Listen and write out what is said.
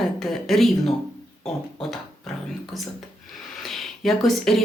Рівно. О, отак правильно казати. Якось рівно.